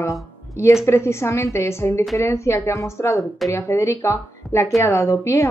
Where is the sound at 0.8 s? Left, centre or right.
Left.